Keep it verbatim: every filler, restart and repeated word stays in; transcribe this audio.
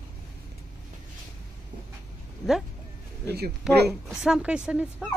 Да? Екеу. По- самка и самец па?